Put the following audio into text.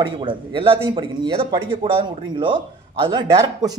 படிக்கக்கூடாது, எல்லாத்தையும் படிக்கணும். நீங்கள் எதை படிக்கக்கூடாதுன்னு விட்றீங்களோ அதெல்லாம் டேரக்ட் கொஸ்டின்.